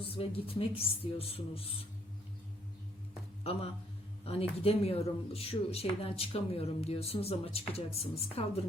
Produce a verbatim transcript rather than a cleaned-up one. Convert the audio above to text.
Ve gitmek istiyorsunuz. Ama hani gidemiyorum, şu şeyden çıkamıyorum diyorsunuz ama çıkacaksınız. Kaldırın.